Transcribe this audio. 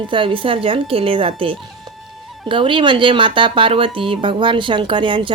विसर्जन केले जाते. गौरी म्हणजे माता पार्वती, भगवान शंकर यांच्या.